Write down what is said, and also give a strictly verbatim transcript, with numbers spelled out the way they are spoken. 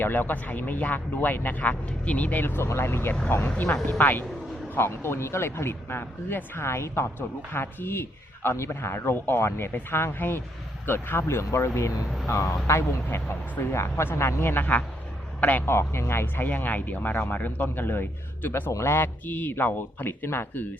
ยวแล้วก็ใช้ไม่ยากด้วยนะคะ ทีนี้ในส่วนของรายละเอียดของที่มาที่ไปของตัวนี้ก็เลยผลิตมาเพื่อใช้ตอบโจทย์ลูกค้าที่เอ่อมีปัญหาโรลออนเนี่ยไปสร้างให้เกิดคราบเหลืองบริเวณเอ่อใต้วงแขนของเสื้อ เพราะฉะนั้นเนี่ยนะคะ แปรงออกยังไงใช้ยังไง เดี๋ยวมาเรามาเริ่มต้นกันเลย จุดประสงค์แรกที่เราผลิตขึ้นมาคือ